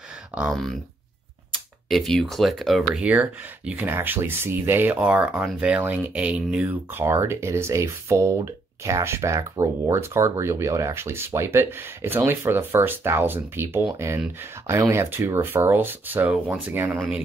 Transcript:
If you click over here, you can actually see they are unveiling a new card. It is a Fold cashback rewards card where you'll be able to actually swipe it. It's only for the first 1,000 people, and I only have 2 referrals. So once again, I don't mean to